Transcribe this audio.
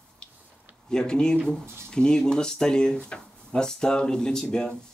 Я книгу, книгу на столе оставлю для тебя.